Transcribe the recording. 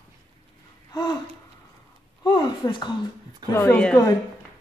Oh, it feels cold. It feels good.